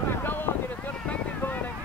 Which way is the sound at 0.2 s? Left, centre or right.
Left.